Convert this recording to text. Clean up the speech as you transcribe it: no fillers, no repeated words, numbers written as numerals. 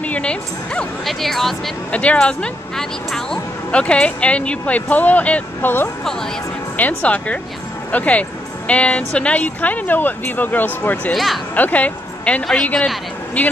Me your name? Oh, Adair Osman. Adair Osman? Abby Powell. Okay, and you play polo and polo? Polo, yes ma'am. And soccer. Yeah. Okay, and so now you kind of know what Vivo Girls Sports is. Yeah. Okay, and are you gonna